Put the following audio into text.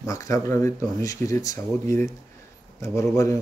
Мактаб равед, дониш гиред, савод гиред. Дар баробари.